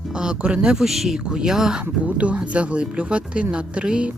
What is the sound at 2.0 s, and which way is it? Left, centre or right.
Speech, centre.